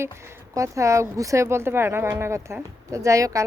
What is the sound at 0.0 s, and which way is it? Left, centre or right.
Speech, right.